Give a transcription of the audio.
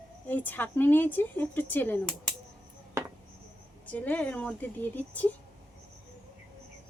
এই ছাঁকনি নিয়েছি, একটু চেলে নেব। চেলে এর মধ্যে দিয়ে দিচ্ছি।